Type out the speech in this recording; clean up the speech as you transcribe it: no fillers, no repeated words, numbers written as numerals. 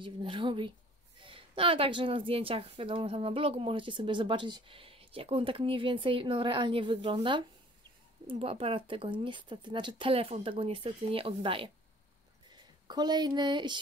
Dziwny robi. No a także na zdjęciach, wiadomo, tam na blogu możecie sobie zobaczyć, jak on tak mniej więcej, no realnie wygląda. Bo aparat tego niestety, znaczy telefon tego niestety nie oddaje. Kolejny